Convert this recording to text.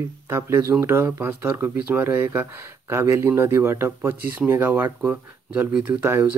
ताप्लेजुङ र पाँचथरको बीचमा रहेका काबेली नदीबाट 25 मेगावाटको जलविद्युत आयोजना।